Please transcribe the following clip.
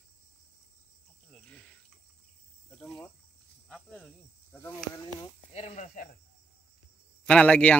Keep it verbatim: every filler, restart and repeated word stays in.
Ketemu. Apa lagi? Ketemu kali ini. Mana lagi yang